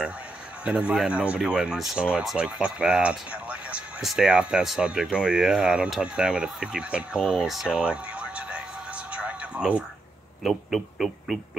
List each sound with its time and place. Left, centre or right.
0.7 s speech: centre
4.0 s speech: centre
7.2 s speech: centre
7.7 s a sound: centre
10.4 s speech: centre